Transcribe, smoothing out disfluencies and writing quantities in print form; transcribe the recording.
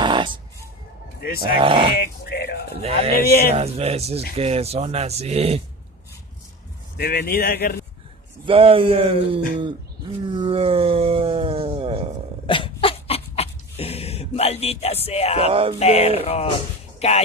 ¿De esa qué, culero? De Hable bien. Esas veces que son así. De venida, carnal. Maldita sea, perro.